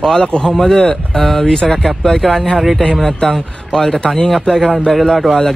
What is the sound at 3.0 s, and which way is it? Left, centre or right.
Speech, centre.